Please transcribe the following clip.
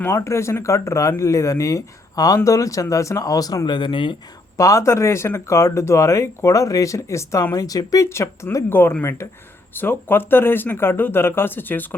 Smart ration card రానిలేదని ఆందోళన చెందాల్సిన అవసరం లేదని, పాత రేషన్ కార్డు ద్వారా కూడా రేషన్ ఇస్తామని చెప్పి చెప్తుంది గవర్నమెంట్. సో కొత్త రేషన్ కార్డు దరఖాస్తు చేసుకున్న.